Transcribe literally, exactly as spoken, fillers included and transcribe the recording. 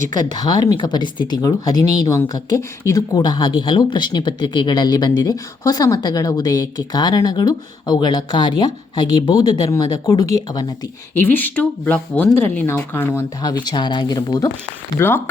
ಧಾರ್ಮಿಕ ಪರಿಸ್ಥಿತಿಗಳು ಹದಿನೈದು ಅಂಕಕ್ಕೆ. ಇದು ಕೂಡ ಹಾಗೆ ಹಲವು ಪ್ರಶ್ನೆ ಪತ್ರಿಕೆಗಳಲ್ಲಿ ಬಂದಿದೆ. ಹೊಸ ಮತಗಳ ಉದಯಕ್ಕೆ ಕಾರಣಗಳು, ಅವುಗಳ ಕಾರ್ಯ, ಹಾಗೆ ಬೌದ್ಧ ಧರ್ಮದ ಕೊಡುಗೆ, ಅವನತಿ. ಇವಿಷ್ಟು ಬ್ಲಾಕ್ ಒಂದರಲ್ಲಿ ನಾವು ಕಾಣುವಂತಹ ವಿಚಾರ ಆಗಿರಬಹುದು. ಬ್ಲಾಕ್.